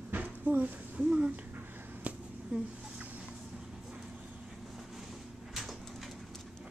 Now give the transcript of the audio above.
Come on, come on.